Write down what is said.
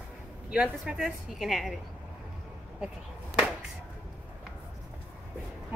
You want this, princess? You can have it. Okay, what else?